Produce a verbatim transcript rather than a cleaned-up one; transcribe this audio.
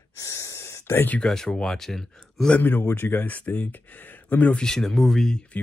Thank you guys for watching. Let me know what you guys think. Let me know if you've seen the movie, if you